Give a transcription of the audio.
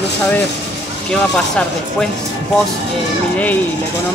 No saber qué va a pasar después, post Milei, la economía.